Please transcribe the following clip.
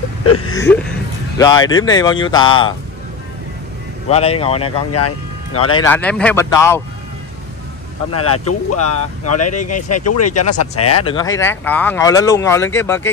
Rồi điểm đi bao nhiêu tờ? Qua đây ngồi nè con trai. Ngồi đây là đem theo bịch đồ. Hôm nay là chú ngồi đây đi, ngay xe chú đi cho nó sạch sẽ, đừng có thấy rác. Đó, ngồi lên luôn, ngồi lên cái.